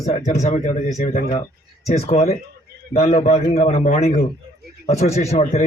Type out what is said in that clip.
జన సమీకరణ చేసే విధంగా చేసుకోవాలి. దానిలో భాగంగా మనం మార్నింగ్ అసోసియేషన్ వాళ్ళు.